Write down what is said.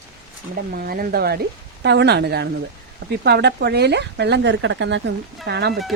നമ്മുടെ മാനന്തവാടി ടൗണാണ് കാണുന്നത്. അപ്പോൾ ഇപ്പോൾ അവിടെ പുഴയിൽ വെള്ളം കയറി കിടക്കുന്ന കാണാൻ പറ്റും.